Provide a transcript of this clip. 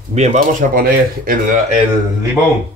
Bien, vamos a poner el limón.